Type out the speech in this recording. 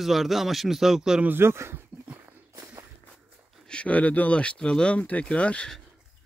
Vardı ama şimdi tavuklarımız yok. Şöyle dolaştıralım tekrar.